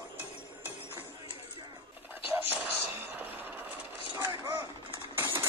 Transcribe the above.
We're capturing C. Sniper!